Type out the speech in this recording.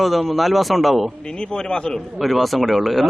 4 മാസം ഉണ്ടാവോ? ഇനിയിപ്പോൾ ഒരു മാസമേ ഉള്ളൂ. ഒരു മാസം കൂടെ ഉള്ളൂ.